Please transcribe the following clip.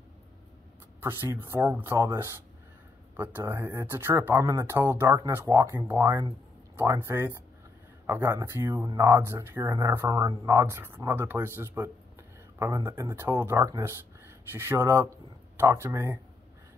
proceed forward with all this. But it's a trip. I'm in the total darkness, walking blind, blind faith. I've gotten a few nods here and there from her, nods from other places, but I'm in the total darkness. She showed up, talked to me.